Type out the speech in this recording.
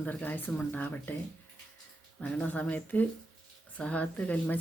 ദീർഘായുസ്സും ഉണ്ടാവട്ടെ. മരണസമയത്ത് സഹാത്ത് കലിമ.